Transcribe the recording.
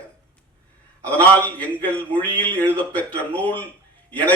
அதனால் எங்கள் மொழியில் எழுதப்பெற்ற நூல்.